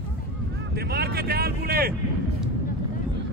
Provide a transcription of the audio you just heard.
Demarcă-te, albule!